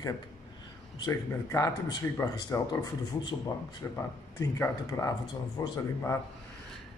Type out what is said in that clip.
Ik heb op zeker moment kaarten beschikbaar gesteld, ook voor de voedselbank, zeg maar 10 kaarten per avond van een voorstelling. Maar